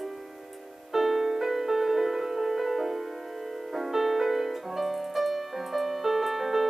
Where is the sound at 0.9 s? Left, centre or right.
Centre.